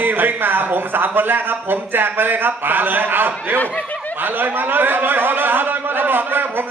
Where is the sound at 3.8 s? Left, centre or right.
Left.